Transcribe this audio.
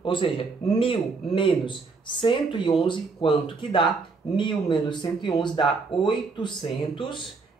Ou seja, 1000 menos 111, quanto que dá? 1000 menos 111 dá 800.